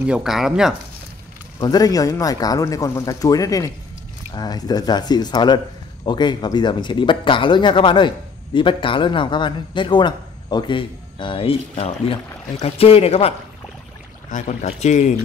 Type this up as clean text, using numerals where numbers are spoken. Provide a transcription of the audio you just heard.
Nhiều cá lắm nhá. Còn rất là nhiều những loài cá luôn đây, còn con cá chuối nữa đây này. À, giờ xịn xò luôn. Ok, và bây giờ mình sẽ đi bắt cá luôn nha các bạn ơi. Đi bắt cá luôn nào các bạn ơi. Let's go nào. Ok, đấy, nào đi nào. Đây, cá trê này các bạn. Hai con cá trê.